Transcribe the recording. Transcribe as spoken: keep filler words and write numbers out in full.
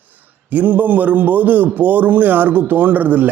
இன்பம் வரும்போது போரும்னு யாருக்கும் தோன்றதில்லை.